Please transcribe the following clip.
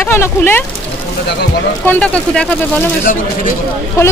দেখাও না খুলে, কোনটা কাকু দেখাবে বলো?